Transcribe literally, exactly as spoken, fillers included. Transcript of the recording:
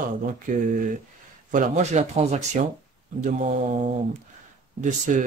Donc euh, voilà, moi j'ai la transaction de mon de ce.